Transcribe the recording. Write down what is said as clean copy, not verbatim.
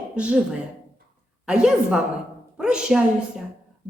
живе. А я з вами прощаюся.